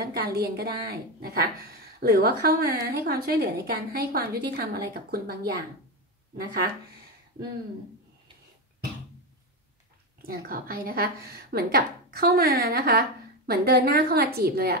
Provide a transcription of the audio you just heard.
รื่องการเรียนก็ได้นะคะ หรือว่าเข้ามาให้ความช่วยเหลือในการให้ความยุติธรรมอะไรกับคุณบางอย่าง นะคะ ขออภัยนะคะ เหมือนกับเข้ามานะคะ เหมือนเดินหน้าเข้ามาจีบเลยอะ